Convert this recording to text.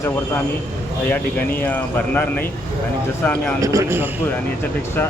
वरचा आम्ही या ठिकाणी भरणार नाही आणि जसं आम्ही आंदोलन करतोय आणि याच्यापेक्षा.